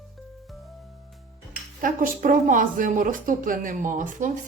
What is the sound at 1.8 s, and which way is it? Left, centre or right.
A woman's voice, right.